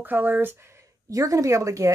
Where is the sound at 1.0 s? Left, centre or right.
Right.